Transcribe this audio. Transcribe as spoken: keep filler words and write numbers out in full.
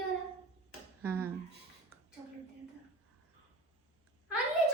हा. चॉकलेट. आणले.